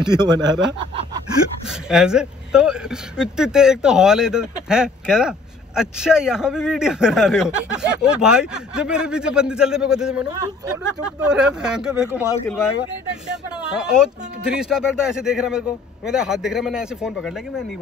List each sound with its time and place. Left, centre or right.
0.0 s speech: centre
1.7 s a man's voice: centre
11.2 s a man's voice: centre
12.3 s speech: centre
13.1 s a man's voice: centre